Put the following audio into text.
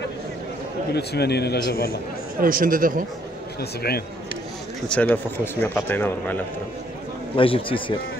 قولوا 80 الا جاب الله. واش عندك اخو؟ 70. 3500 قاطعنا ب 4000 درهم. الله يجيب تيسير.